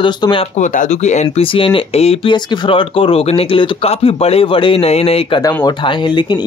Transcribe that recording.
दोस्तों मैं आपको बता दूं कि एनपीसीआई ने एईपीएस के फ्रॉड को रोकने के लिए तो काफ़ी बड़े बड़े नए नए कदम उठाए हैं, लेकिन।